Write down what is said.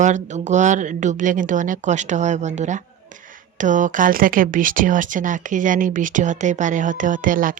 ঘর ডুবলে কিন্তু অনেক কষ্ট হয় বন্ধুরা। তো কাল থেকে বৃষ্টি হচ্ছে না, কি জানি বৃষ্টি হতেই পারে, হতে হতে।